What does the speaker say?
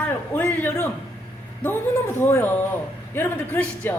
올 여름 너무너무 더워요. 여러분들 그러시죠?